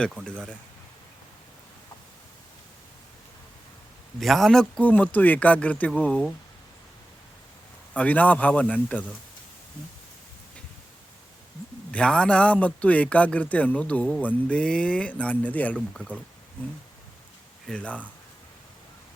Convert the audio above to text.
ಹೇಳ್ಕೊಂಡಿದ್ದಾರೆ. ಧ್ಯಾನಕ್ಕೂ ಮತ್ತು ಏಕಾಗ್ರತೆಗೂ ಅವಿನಾಭಾವ ನಂಟದು. ಧ್ಯಾನ ಮತ್ತು ಏಕಾಗ್ರತೆ ಅನ್ನೋದು ಒಂದೇ ನಾಣ್ಯದ ಎರಡು ಮುಖಗಳು. ಹೇಳ.